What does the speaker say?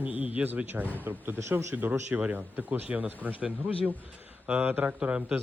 І є звичайні, тобто дешевший, дорожчий варіант. Також є у нас кронштейн грузів трактора МТЗ.